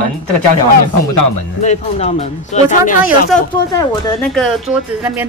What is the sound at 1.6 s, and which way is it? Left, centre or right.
Speech, centre.